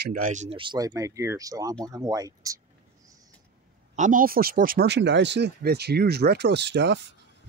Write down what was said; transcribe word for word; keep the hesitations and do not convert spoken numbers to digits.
Merchandising their slave-made gear, so I'm wearing white. I'm all for sports merchandise if it's used retro stuff.